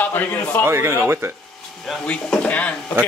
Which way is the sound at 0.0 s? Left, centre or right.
Left.